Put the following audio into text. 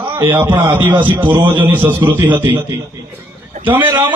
એ આપણા આદિવાસી પૂર્વજોની સંસ્કૃતિ હતી. તમે.